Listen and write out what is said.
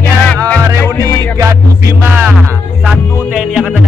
Reuni Gadu Bima 1 TNI Angkatan.